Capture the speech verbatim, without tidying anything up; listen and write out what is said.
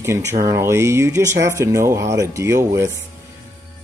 Internally. You just have to know how to deal with.